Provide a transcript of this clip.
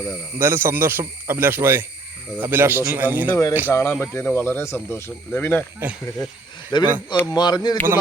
എന്തായാലും സന്തോഷം അഭിലാഷ് ഭായ്. അഭിലാഷ് രണ്ടുപേരെ കാണാൻ പറ്റിയതിന് വളരെ സന്തോഷം. ലെവിനെ മറിഞ്ഞിരിക്കുന്ന.